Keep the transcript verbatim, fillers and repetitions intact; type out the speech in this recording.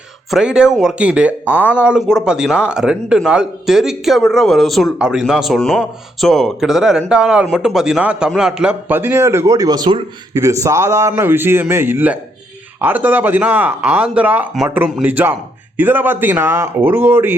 ஃப்ரைடேவும் working day ஆனாலும் கூட பார்த்தீங்கன்னா ரெண்டு நாள் தெறிக்க விடுற ஒரு வசூல் அப்படின்னு தான் சொல்லணும். ஸோ கிட்டத்தட்ட ரெண்டாம் நாள் மட்டும் பார்த்தீங்கன்னா தமிழ்நாட்டில் பதினேழு கோடி வசூல். இது சாதாரண விஷயமே இல்லை. அடுத்ததாக பார்த்தீங்கன்னா ஆந்திரா மற்றும் நிஜாம். இதில் பார்த்தீங்கன்னா ஒரு கோடி.